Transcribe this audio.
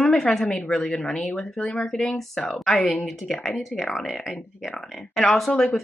Some of my friends have made really good money with affiliate marketing, so I need to get on it. I need to get on it. And also, like with